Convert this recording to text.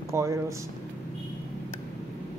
Coils.